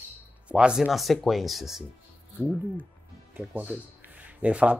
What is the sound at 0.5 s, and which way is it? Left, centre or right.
Speech, right.